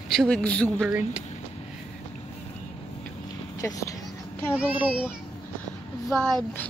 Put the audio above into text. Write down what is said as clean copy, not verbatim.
Too exuberant. Just kind of a little vibe.